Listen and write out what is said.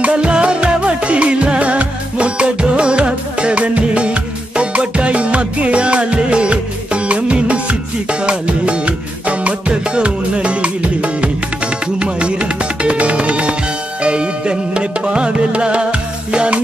දලා රැවටිලා මොට දොරත්තරනේ ඔබටයි මගේ ආලේ කියමින් සිටි කාලේ අමතක වුණ ලීලේ පුදුමයි රත්තරනේ. ඇයි දැන් එපා වෙලා යන්න?